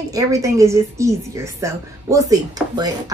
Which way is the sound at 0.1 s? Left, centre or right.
Centre.